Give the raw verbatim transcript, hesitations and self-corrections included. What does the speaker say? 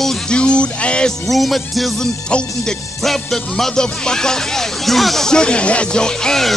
Dude ass rheumatism toting decrepit motherfucker. You shouldn't have had your ass.